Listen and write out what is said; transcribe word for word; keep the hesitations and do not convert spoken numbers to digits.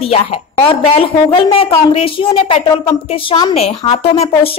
दिया है। और बैलहोंगल में कांग्रेसियों ने पेट्रोल पंप के सामने हाथों में पोस्टर।